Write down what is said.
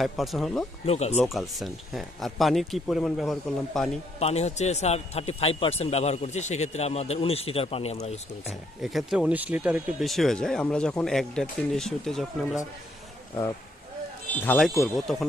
5% হলো local sand. হ্যাঁ, আর পানির কি পরিমাণ ব্যবহার করলাম? পানি হচ্ছে স্যার 35% ব্যবহার করেছি, সেক্ষেত্রে আমাদের 19 লিটার পানি আমরা ইউজ করেছি। হ্যাঁ, এক্ষেত্রে 19 লিটার একটু বেশি হয়ে যায়। আমরা যখন 1 1.5 3 রেশিওতে যখন আমরা ঢালাই করব তখন।